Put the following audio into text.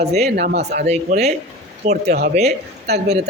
নামাজ আদায় করে পড়তে হবে। তাকবীরে।